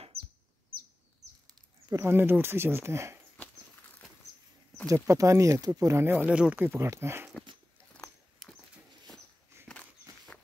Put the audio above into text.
पुराने रोड से चलते हैं, जब पता नहीं है तो पुराने वाले रोड को ही पकड़ते हैं।